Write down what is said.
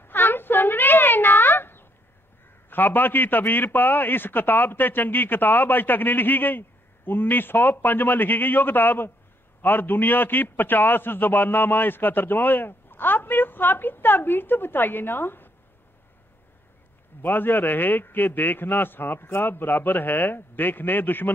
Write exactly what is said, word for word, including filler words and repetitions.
हम सुन रहे हैं ना। ख्वाबां की तबीर पा इस किताब ते चंगी किताब आज तक नहीं लिखी गई। उन्नीस सौ पांच में लिखी गई यो किताब और दुनिया की पचास जबाना में इसका तर्जमा होया। आप मेरे ख्वाब की ताबीर तो बताइए ना। वाज़ेह रहे कि देखना सांप का बराबर है देखने दुश्मन।